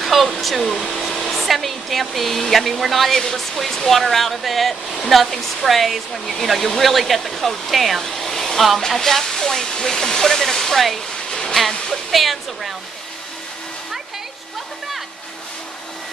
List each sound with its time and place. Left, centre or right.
0.0 s speech: centre
8.0 s hair dryer: centre
8.8 s speech: centre
11.1 s a sound: centre
11.9 s speech: centre